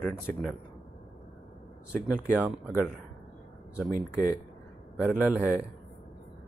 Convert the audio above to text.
Signal. Signal की arm अगर ज़मीन के पैरेलल है।